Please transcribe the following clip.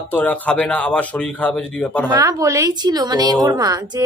তো এরা খাবে না, আবার শরীর খারাপের যদি ব্যাপার হয়। মা বলেই ছিল, মানে ওর মা, যে।